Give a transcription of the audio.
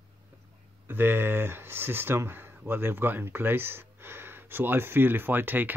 Their system, what they've got in place. So I feel if I take